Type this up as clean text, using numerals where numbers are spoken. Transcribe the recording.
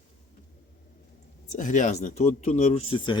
Це грязне, то на ручці це.